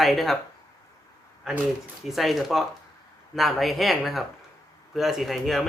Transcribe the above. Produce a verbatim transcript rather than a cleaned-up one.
ด้วยครับ อันนี้ที่ใส่เฉพาะ น้ำไหลแห้งนะครับ เพื่อสิให้เหยื่อมัน